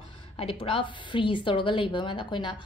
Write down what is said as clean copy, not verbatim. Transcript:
ꯍꯥꯏꯗꯤ ꯄꯨꯔꯥ ꯐ꯭ꯔꯤꯖ ꯇꯧꯔꯒ ꯂꯩꯕ ꯑꯃ ꯑꯩꯈꯣꯏꯅ꯫